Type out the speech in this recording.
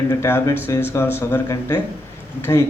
2 tablets వేసుకోవాలి sugar కంటే ఇంకా.